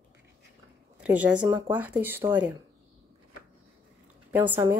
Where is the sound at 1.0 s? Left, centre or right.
Centre.